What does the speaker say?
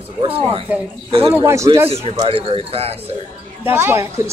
The worst one. Oh, okay. I don't know why she does. Your body very fast there. That's why I couldn't.